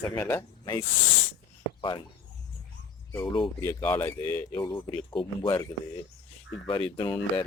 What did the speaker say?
செம்மையில nice. பாருங்க, எவ்வளோ பெரிய காளை இது, எவ்வளோ பெரிய கொம்பாக இருக்குது. இது பாரு, இத்தனை உண்டா.